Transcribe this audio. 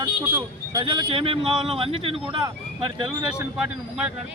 నడుచుకుంటూ ప్రజలకు ఏమేమి కావాలో అన్నిటిని కూడా మరి తెలుగుదేశం పార్టీని ముంగడికి.